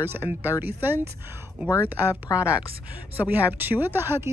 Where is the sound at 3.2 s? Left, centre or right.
Right.